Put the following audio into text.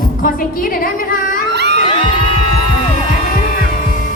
ขอเสียงกรี๊ดหน่อยได้ไหมคะ